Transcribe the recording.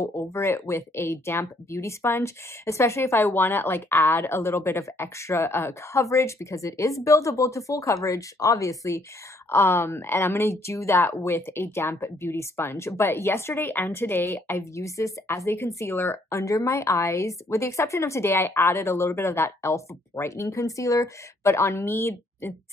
Over it with a damp beauty sponge, especially if I want to like add a little bit of extra coverage, because it is buildable to full coverage, obviously. And I'm going to do that with a damp beauty sponge. But yesterday and today, I've used this as a concealer under my eyes. With the exception of today, I added a little bit of that e.l.f. brightening concealer, but on me, it's